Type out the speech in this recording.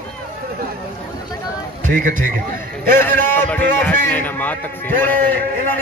ठीक है, ठीक है। اے جناب کبڈی میچ نے انعامات تقسیم ہونے پئے۔ انہاں